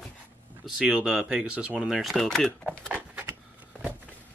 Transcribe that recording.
Sealed Pegasus one in there still too.